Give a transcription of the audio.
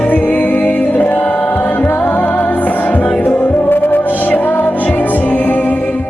Ти для нас найдорожча в житті.